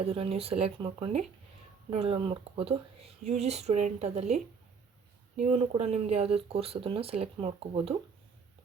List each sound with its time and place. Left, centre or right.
0.0 s speech: centre
5.4 s speech: right